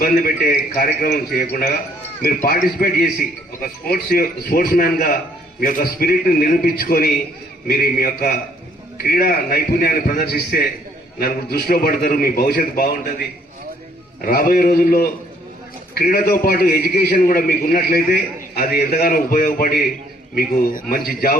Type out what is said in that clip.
ఇబ్బంది పెట్టే కార్యక్రమం చేయకుండా మీరు పార్టిసిపేట్ చేసి ఒక స్పోర్ట్స్ మ్యాన్గా మీ యొక్క స్పిరిట్ని నిరూపించుకొని మీరు మీ యొక్క క్రీడా నైపుణ్యాన్ని ప్రదర్శిస్తే నలుగురు దృష్టిలో పడతారు, మీ భవిష్యత్తు బాగుంటుంది. రాబోయే రోజుల్లో క్రీడతో పాటు ఎడ్యుకేషన్ కూడా మీకు ఉన్నట్లయితే అది ఎంతగానో ఉపయోగపడి మీకు మంచి జాబ్.